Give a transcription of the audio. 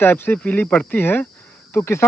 Type से पीली पड़ती है। तो किसान।